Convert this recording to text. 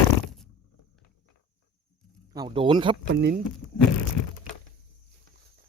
เอาโดนครับปลานิน